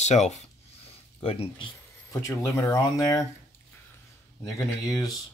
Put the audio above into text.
Itself. Go ahead and just put your limiter on there, and you're going to use